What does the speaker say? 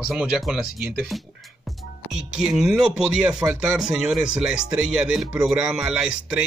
Pasamos ya con la siguiente figura. Y quien no podía faltar, señores, la estrella del programa, la estrella.